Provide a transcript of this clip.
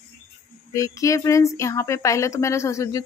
देखिए फ्रेंड्स, यहाँ पे पहले तो मेरे ससुर जी।